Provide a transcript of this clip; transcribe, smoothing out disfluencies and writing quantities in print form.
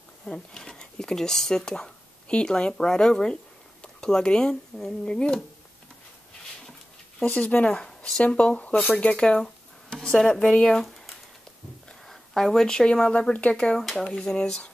And you can just sit the heat lamp right over it, plug it in, and you're good. This has been a simple leopard gecko setup video. I would show you my leopard gecko, though he's in his